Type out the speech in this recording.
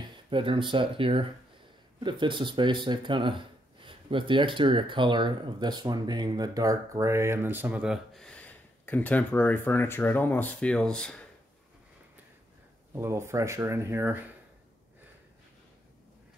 Bedroom set here, but it fits the space. They've kind of, with the exterior color of this one being the dark gray and then some of the contemporary furniture, it almost feels a little fresher in here.